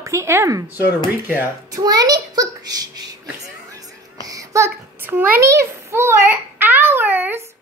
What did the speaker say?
p.m. So to recap. 20, look, shh, shh, look, 24 hours.